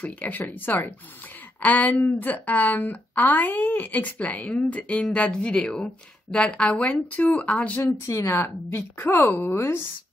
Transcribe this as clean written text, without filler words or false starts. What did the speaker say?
Week, actually, sorry. And I explained in that video that I went to Argentina because